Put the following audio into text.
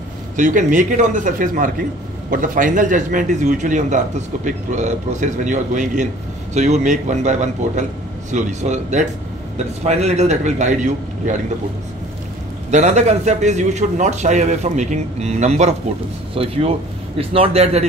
So you can make it on the surface marking, but the final judgment is usually on the arthroscopic process when you are going in. So you will make one by one portal slowly. So that's the spinal needle that will guide you regarding the portals. The another concept is you should not shy away from making number of portals. So if you, it's not that